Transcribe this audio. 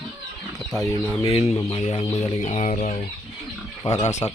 Katayin namin mamayang madaling araw para sa